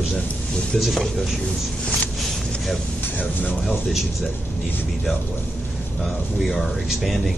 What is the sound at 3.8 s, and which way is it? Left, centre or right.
Speech, centre.